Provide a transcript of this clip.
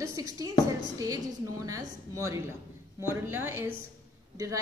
The 16 cell stage is known as morula. Morula is derived